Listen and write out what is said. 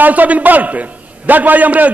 Also been burnt. That why I am.